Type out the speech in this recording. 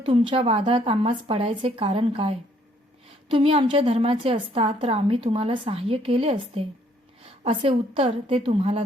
तुमच्या वादात आम्हास पडायचे कारण काय? तुम्ही आमच्या धर्माचे असता तर आम्ही तुम्हाला सहाय्य केले असते, असे उत्तर ते तुम्हाला.